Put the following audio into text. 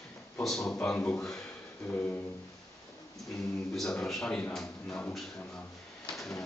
Posłał Pan Bóg, by zapraszali na ucztę, na